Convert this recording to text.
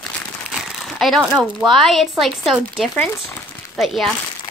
I don't know why it's like so different, but yeah.